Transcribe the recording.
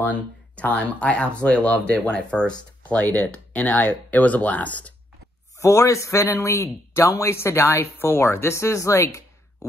Time. I absolutely loved it when I first played it, and it was a blast. 4 is fittingly Dumb Ways to Die 4. This is like